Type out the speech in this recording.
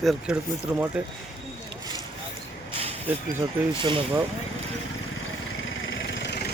અત્યારે ખેડૂત મિત્રો માટે 2100 2300ના ભાવ.